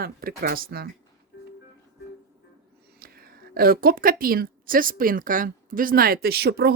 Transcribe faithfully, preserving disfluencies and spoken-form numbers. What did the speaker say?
Прекрасна. Е, Копкапін – це спинка. Ви знаєте, що про